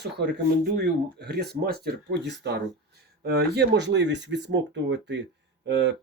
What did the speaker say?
Рекомендую Гресмастер по Дістару. Є можливість відсмоктувати.